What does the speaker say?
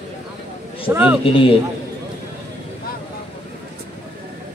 सुनील के लिए।